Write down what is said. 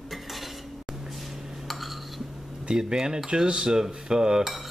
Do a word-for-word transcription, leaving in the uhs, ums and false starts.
The advantages of uh,